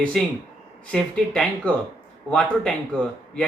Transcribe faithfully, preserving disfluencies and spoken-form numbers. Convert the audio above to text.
Dressing, safety tank, water tank. या.